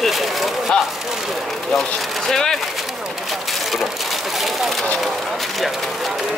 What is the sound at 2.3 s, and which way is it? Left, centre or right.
Speech, centre.